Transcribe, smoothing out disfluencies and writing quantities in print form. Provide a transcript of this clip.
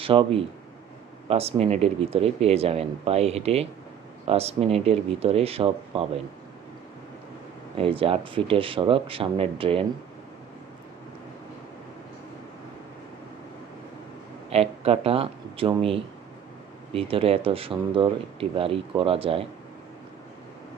সবই 5 মিনিটের ভিতরে পেয়ে যাবেন। পায়ে হেঁটে 5 মিনিটের ভিতরে সব পাবেন। এই যে 8 ফিটের সড়ক, সামনে ড্রেন, এক কাঠা জমি ভিতরে এত সুন্দর একটি বাড়ি করা যায়।